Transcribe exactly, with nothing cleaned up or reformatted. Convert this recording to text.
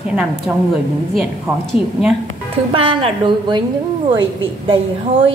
Sẽ làm cho người đối diện khó chịu nhé. Thứ ba là đối với những người bị đầy hơi.